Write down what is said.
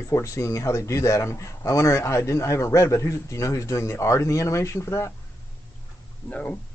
Forward to seeing how they do that. I mean, I wonder. I haven't read, but do you know who's doing the art and the animation for that? No.